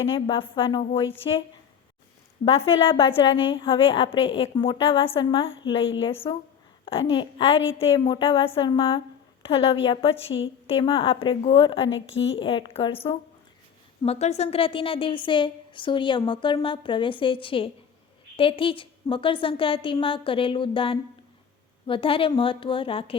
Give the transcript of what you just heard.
તેને બાફવાનો હોય છે. બાફેલા બાજરાને હવે આપણે એક મોટા વાસણમાં લઈ લેશું અને આ રીતે મોટા વાસણમાં ઠલવ્યા પછી તેમાં આપણે ગોળ અને ઘી એડ કરશું. મકર સંક્રાંતિના દિવસે સૂર્ય મકરમાં પ્રવેશે છે, તેથી જ મકર સંક્રાંતિમાં કરેલું દાન વધારે મહત્ત્વ રાખે.